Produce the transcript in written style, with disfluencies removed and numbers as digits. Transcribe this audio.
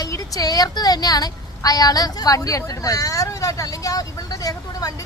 Side ചേർത്ത് തന്നെയാണ് അയാള് വണ്ടി എടുത്തിട്ട് പോയത്. നേരെ ഇതായിട്ട് അല്ലെങ്കിൽ ഇവളുടെ ദേഹത്തൂടെ വണ്ടി.